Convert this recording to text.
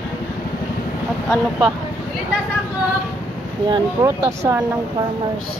At ano pa? Yan, prutasan ng farmers.